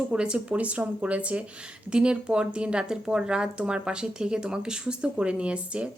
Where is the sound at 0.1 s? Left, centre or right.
Centre.